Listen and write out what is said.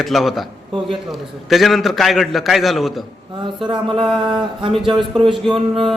घेतला होता? हो, घेतला होता सर. त्याच्यानंतर काय घडलं, काय झालं होतं? सर, आम्ही ज्यावेळेस प्रवेश घेऊन